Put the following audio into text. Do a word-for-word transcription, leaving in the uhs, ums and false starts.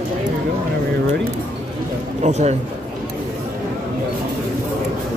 Here you go, whenever you're ready. Okay.